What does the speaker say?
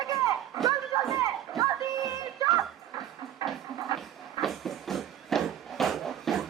জলদি জলদি জলদি চল।